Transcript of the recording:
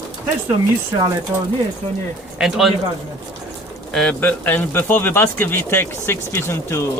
Też są niższe, ale to nie nieważne. And before the basket we take six pigeon to.